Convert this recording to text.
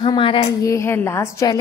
हमारा ये है लास्ट चैलेंज।